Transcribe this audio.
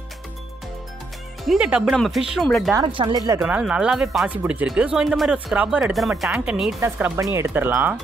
இந்த டப்பு நம்ம ஃபிஷ் ரூமில் டேரக்ட் சன்லைட்டில் இருக்கிறனால நல்லாவே பாசி பிடிச்சிருக்கு. ஸோ இந்த மாதிரி ஒரு ஸ்க்ரப்பர் எடுத்து நம்ம டேங்கை நீட்டாக ஸ்க்ரப் பண்ணி எடுத்துடலாம்.